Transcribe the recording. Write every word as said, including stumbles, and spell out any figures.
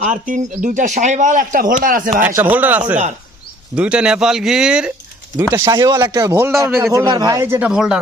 আর তিন দুইটা শাহিওয়াল, একটা ভোল্ডার আছে ভাই। একটা ভোল্ডার আছে, দুইটা নেপাল গির, দুইটা শাহিওয়াল, একটা ভোল্ডার রেখেছে। ভোল্ডার ভাই, যেটা ভোল্ডার।